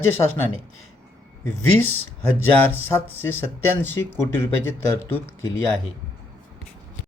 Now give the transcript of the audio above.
शासनाने 20,787 कोटी रुपयाची तरतूद केली आहे.